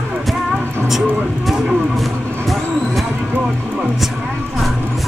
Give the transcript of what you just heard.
Now you're doing too much.